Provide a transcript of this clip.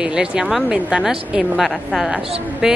Les llaman ventanas embarazadas.